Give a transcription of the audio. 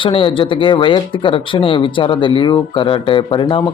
ರಕ್ಷಣೆಯ ಜೊತೆಗೆ ವೈಯಕ್ತಿಕ ರಕ್ಷಣೆಯ ವಿಚಾರದಲ್ಲಿಯೂ ಕರಾಟೆ ಪರಿಣಾಮ.